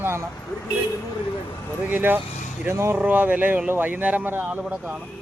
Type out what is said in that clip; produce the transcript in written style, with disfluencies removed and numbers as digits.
ആണ്. 1 കിലോ 200 രൂപ വിലയുള്ളൂ. വൈകുന്നേരം വരെ ആളിവിടെ കാണും.